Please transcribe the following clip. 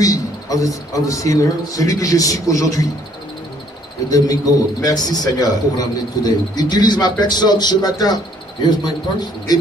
As a sinner, Celui que je suis aujourd'hui. You did me good. Merci Seigneur. What I'm today. Utilise ma personne ce matin. Use my person. Et